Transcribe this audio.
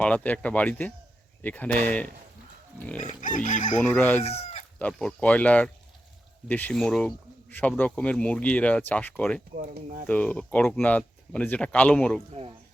পাড়াতে একটা বাড়িতে। এখানে ওই বনরাজ, তারপর কয়লার, দেশি মোরগ, সব রকমের মুরগি এরা চাষ করে। তো কড়কনাথ মানে যেটা কালো মোরগ।